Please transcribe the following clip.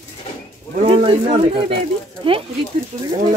Bo online na le kaka? He?